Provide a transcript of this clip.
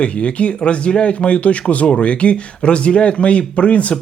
Які розділяють мою точку зору, які розділяють мої принципи.